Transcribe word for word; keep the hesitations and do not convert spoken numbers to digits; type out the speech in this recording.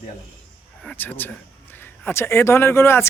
দেওয়া লাগবে। আচ্ছা আচ্ছা আচ্ছা, এই ধরনের গরু আজ।